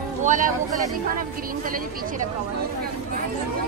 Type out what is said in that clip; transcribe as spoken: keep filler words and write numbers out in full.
वो वाला वो कलर दिखा ना, ग्रीन कलर जो पीछे रखा हुआ है।